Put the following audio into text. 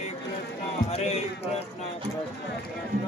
Krishna Hare Krishna Krishna.